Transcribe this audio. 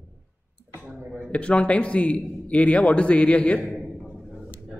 Epsilon times the area. What is the area here?